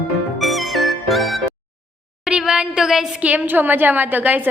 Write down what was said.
Everyone, તો guys, કેમ છો? મજામાં? તો ગાઈસ.